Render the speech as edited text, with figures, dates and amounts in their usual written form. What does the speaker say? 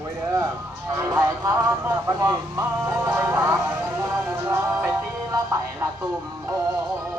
ไว้เด้อ ไทยทานมาความมา ไปตีละไปละตุ่มโฮ